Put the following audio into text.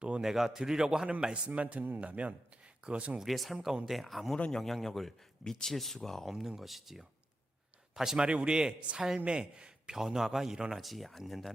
또 내가 들으려고 하는 말씀만 듣는다면 그것은 우리의 삶 가운데 아무런 영향력을 미칠 수가 없는 것이지요. 다시 말해 우리의 삶에 변화가 일어나지 않는다는.